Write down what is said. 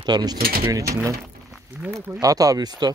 Kurtarmıştım suyun içinden. At abi üstü at.